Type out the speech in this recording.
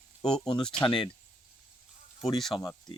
ও অনুষ্ঠানের পরিসমাপ্তি।